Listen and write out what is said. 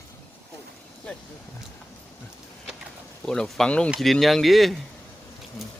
โอ้ เราฝังลงขี้ดินอย่างดี